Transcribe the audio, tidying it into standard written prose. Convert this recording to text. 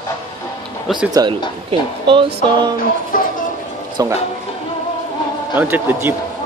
Those seats are looking awesome. Songa. I want to take the jeep.